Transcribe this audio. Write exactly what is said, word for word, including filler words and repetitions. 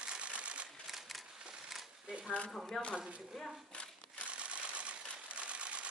네, 다음 정면 봐주시고요.